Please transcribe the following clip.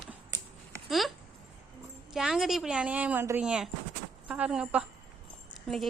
ஏங்கடி இப்படி அநியாயம் பண்ணுறீங்க? பாருங்கப்பா, இன்னைக்கு.